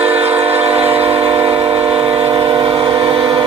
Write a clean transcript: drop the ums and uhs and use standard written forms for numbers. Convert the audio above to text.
(no speech)